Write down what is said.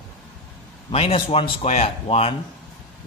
Minus 1 square 1.